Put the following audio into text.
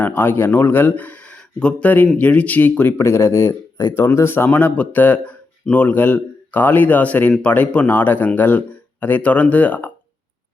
ஆகிய நூல்கள் குப்தரின் எழுச்சியை குறிப்பிடுகிறது. அதைத் தொடர்ந்து சமண புத்த நூல்கள், காளிதாசரின் படைப்பு நாடகங்கள், அதைத் தொடர்ந்து.